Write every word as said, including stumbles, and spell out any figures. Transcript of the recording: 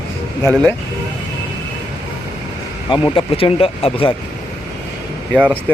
झालेलं आहे. हा मोठा प्रचंड अपघात या रस्त्या.